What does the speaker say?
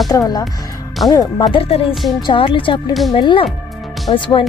മാത്രമല്ല, അങ്ങ് mother തെരേസയും Charlie ചാപ്ലിനും എല്ലാം.